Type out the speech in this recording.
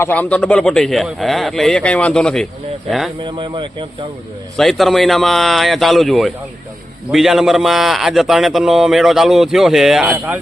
આમ તો ડબલ પટ્ટી છે, હે, એટલે એ કઈ વાંધો નથી. હે. મહિનામાં અમારે કેમ્પ ચાલુ જ હોય. ચૈતર મહિનામાં અહીંયા ચાલુ જ હોય. ચાલુ ચાલુ. બીજા નંબરમાં આજે તરણેતરનો મેળો ચાલુ થયો છે. કાલ.